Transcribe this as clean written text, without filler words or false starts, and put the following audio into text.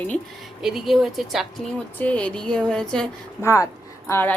এদিকে হয়েছে চাটনি হচ্ছে, এদিকে হয়েছে ভাত। আর।